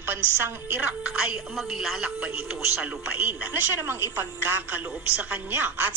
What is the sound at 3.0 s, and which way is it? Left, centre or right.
A woman's voice, right.